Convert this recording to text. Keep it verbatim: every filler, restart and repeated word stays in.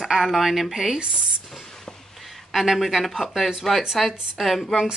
Our lining piece, and then we're going to pop those right sides, um, wrong